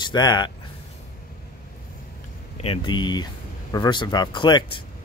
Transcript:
That, and the reversing valve clicked.